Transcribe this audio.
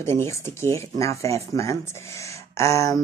De eerste keer na 5 maanden.